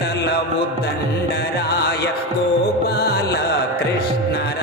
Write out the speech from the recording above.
Uddandaraja Gopala Krishna.